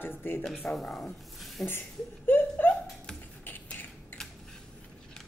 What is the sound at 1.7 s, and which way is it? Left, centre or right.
Laughter, left.